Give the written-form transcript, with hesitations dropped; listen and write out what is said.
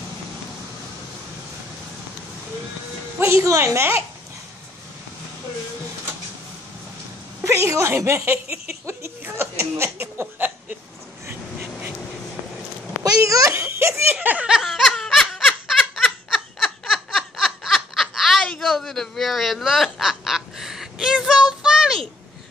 Where you going, Mac? Where you going, Mac? Where you going, Mac? Where you going? He goes in the mirror and look. He's so funny.